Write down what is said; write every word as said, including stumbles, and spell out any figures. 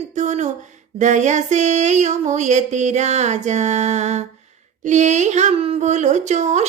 దయసేయుము యతిరాజా. లేహంబులు చో.